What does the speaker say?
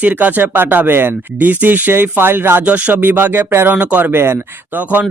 কাছে পাঠাবেন। ডিসি সেই ফাইল রাজস্ব বিভাগে প্রেরণ করবেন। তখন।